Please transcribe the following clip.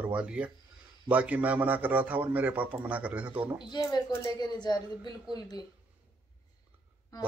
करवा लिए। बाकी मैं मना कर रहा था और मेरे पापा मना कर रहे थे दोनों। ये मेरे को लेके नहीं जा रहे थे बिल्कुल भी।